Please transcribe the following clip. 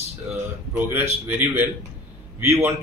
Progressed very well. We want.